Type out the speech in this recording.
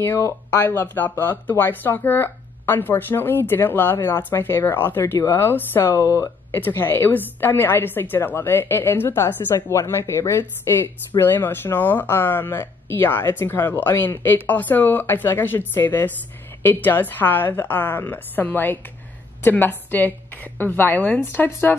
You, I loved that book. The Wife Stalker, unfortunately, didn't love, and that's my favorite author duo, so it's okay. It was, I mean, I just like didn't love it. It Ends With Us is like one of my favorites. It's really emotional. Yeah, it's incredible. I mean, it also, I feel like I should say this, it does have some like domestic violence type stuff.